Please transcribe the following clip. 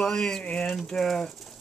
And